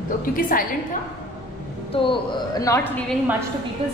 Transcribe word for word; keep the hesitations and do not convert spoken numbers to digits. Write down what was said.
तो क्योंकि साइलेंट था तो not leaving much to people.